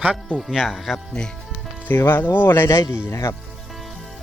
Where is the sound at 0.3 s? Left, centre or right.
Centre.